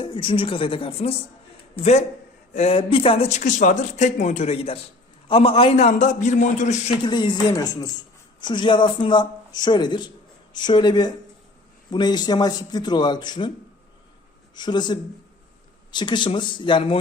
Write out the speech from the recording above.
Üçüncü kasayı takarsınız. Ve bir tane de çıkış vardır. Tek monitöre gider. Ama aynı anda bir monitörü şu şekilde izleyemiyorsunuz. Şu cihaz aslında şöyledir. Şöyle bir, bunu HDMI splitter olarak düşünün. Şurası çıkışımız yani.